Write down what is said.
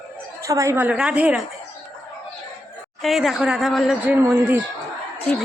সবাই বলো রাধে রাধে। এই দেখো রাধা বল্লভজির মন্দির, কি।